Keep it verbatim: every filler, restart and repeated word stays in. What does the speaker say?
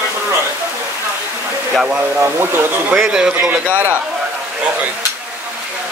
Ya vas a grabar mucho, tú supiste, doble cara. Ok.